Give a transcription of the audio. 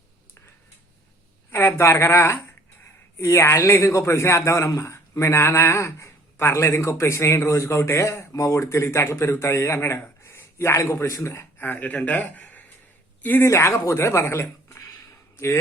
అరే ద్వారకరా, ఈ ఆళ్ళ నీకు ఇంకో ప్రశ్న వేద్దామనమ్మా. మీ నాన్న పర్లేదు ఇంకో ప్రశ్న ఏంటి రోజుకొకటే, మా ఊడి తెలివితేటలు పెరుగుతాయి అన్నాడు. ఈ ఆళ్ళ ఇంకో ప్రశ్న రా. ఏంటంటే ఇది లేకపోతే బతకలేము.